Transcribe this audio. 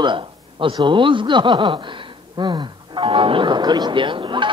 だ。あ、そうですか。うん。何がっかりしてやがる。